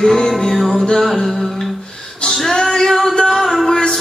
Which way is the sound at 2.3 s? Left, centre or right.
Centre.